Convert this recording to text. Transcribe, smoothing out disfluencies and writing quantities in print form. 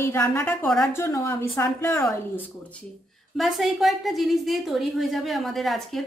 এই রান্নাটা করার জন্য আমি sunflower oil use করছি। ব্যাস, এই কয়েকটা জিনিস দিয়ে তৈরি হয়ে যাবে আমাদের আজকের।